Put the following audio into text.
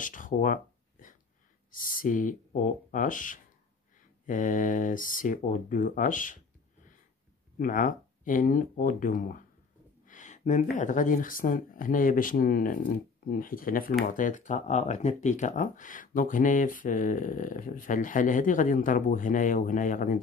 H3COH CO2H مع NO2-. من بعد غادي خصنا هنايا باش حيت حنا في المعطيات Ka عندنا pKa، donc هنايا في هذه الحالة هذه غادي نضربو هنايا وهنايا غادي.